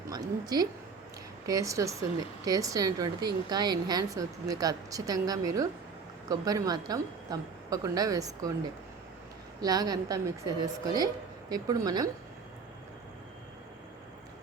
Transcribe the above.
మంచి టేస్ట్ వస్తుంది. టేస్ట్ అనేటువంటిది ఇంకా ఎన్హాన్స్ అవుతుంది. ఖచ్చితంగా మీరు కొబ్బరి మాత్రం తప్పకుండా వేసుకోండి. ఇలాగంతా మిక్స్ చేసేసుకొని ఇప్పుడు మనం.